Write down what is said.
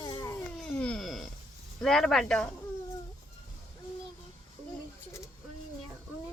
വേറെ പാട്ടോ?